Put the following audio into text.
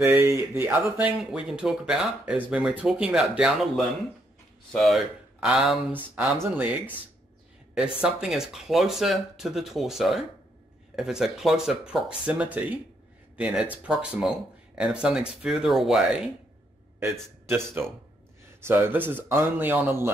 The other thing we can talk about is when we're talking about down a limb, so arms and legs, if something is closer to the torso, if it's a closer proximity, then it's proximal, and if something's further away, it's distal. So this is only on a limb.